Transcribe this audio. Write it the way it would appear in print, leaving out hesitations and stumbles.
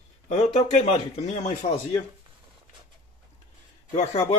Eu até o queimado, gente, minha mãe fazia. Eu acabou.